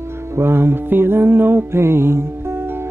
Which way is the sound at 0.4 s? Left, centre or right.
Right.